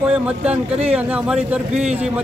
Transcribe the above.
લોકોએ મતદાન કરી અને અમારી તરફી જે.